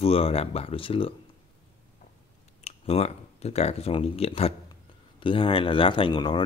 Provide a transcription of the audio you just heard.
Vừa đảm bảo được chất lượng, đúng không ạ? Tất cả các dòng linh kiện thật. Thứ hai là giá thành của nó.